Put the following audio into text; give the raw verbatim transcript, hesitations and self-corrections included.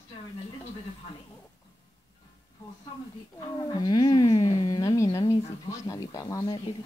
Stir in a little bit of honey. Pour some of the aromatic Mmm, nami nami si Krishna bi balame.